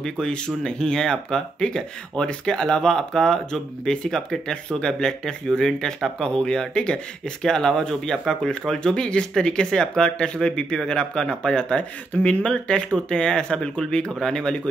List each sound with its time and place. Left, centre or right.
0.0 s speech: left
7.4 s speech: centre